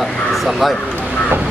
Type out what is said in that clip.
സഹായം.